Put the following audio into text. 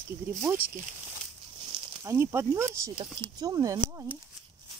Грибочки. Они подмерзшие, такие темные, но они